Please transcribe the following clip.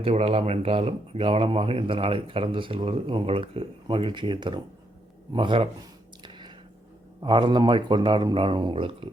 விடலாம் என்றாலும் கவனமாக இந்த நாளை கடந்து செல்வது உங்களுக்கு மகிழ்ச்சியை தரும். மகரம், ஆனந்தமாய் கொண்டாடும் நாள் உங்களுக்கு.